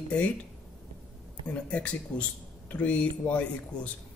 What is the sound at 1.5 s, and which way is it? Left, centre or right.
Speech, centre.